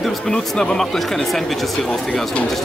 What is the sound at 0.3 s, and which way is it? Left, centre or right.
Speech, centre.